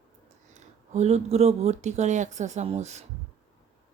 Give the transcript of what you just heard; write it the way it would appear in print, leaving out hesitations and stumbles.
হলুদ গুঁড়ো ভর্তি করে 1 চা চামচ।